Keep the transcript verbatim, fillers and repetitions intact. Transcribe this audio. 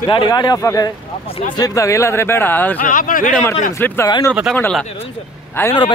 ಗಾಡಿ ಗಾಡಿ ಆಫ್ ಆಗ ಸ್ಲಿಪ್ ದಾಗ ಇಲ್ಲಾಂದ್ರೆ ಬೇಡ, ವಿಡಿಯೋ ಮಾಡ್ತೀನಿ. ಸ್ಲಿಪ್ ದಾಗ ಐನೂರು ರೂಪಾಯಿ ತಗೊಂಡಲ್ಲ, ಐನೂರು ರೂಪಾಯಿ.